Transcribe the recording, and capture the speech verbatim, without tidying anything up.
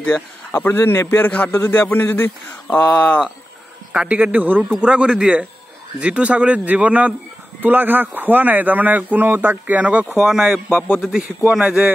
এতিয়া আপুনি যদি নেপিয়াৰ ঘাঁহটো যদি আপুনি যদি কাটি কাটি সৰু টুকুৰা কৰি দিয়ে, যিটো ছাগলীৰ জীৱনত তোলা ঘাঁহ খোৱা নাই, তাৰমানে কোনো তাক এনেকুৱা খোৱা নাই বা পদ্ধতি শিকোৱা নাই যে।